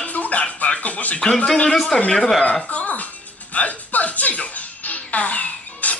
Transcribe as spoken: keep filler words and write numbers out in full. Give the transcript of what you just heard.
Un arpa, ¿cómo se llama? ¿Cuánto dura esta mierda? ¿Cómo? Al Pacino. Ah.